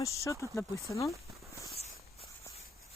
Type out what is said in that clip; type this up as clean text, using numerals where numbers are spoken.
Що тут написано?